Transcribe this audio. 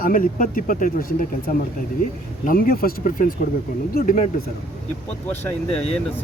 ಆಮೇಲೆ 20-25 ವರ್ಷದಿಂದ ಕೆಲಸ ಮಾಡ್ತಾ ಇದ್ದೀವಿ, ನಮಗೆ ಫಸ್ಟ್ ಪ್ರಿಫರೆನ್ಸ್ ಕೊಡಬೇಕು ಅನ್ನೋದು ಡಿಮ್ಯಾಂಡು ಸರ್. 20 ವರ್ಷ ಹಿಂದೆ ಏನು.